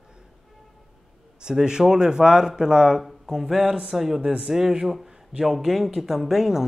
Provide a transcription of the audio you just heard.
Se deixou levar pela conversa e o desejo de alguém que também não